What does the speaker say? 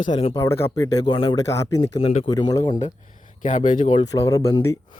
സ്ഥലങ്ങൾ ഇപ്പോൾ അവിടെ കപ്പ ഇട്ടേക്കുവാണ്. ഇവിടെ കാപ്പി നിൽക്കുന്നുണ്ട്, കുരുമുളകുണ്ട്, ക്യാബേജ്, കോളിഫ്ലവർ, ബന്ദി.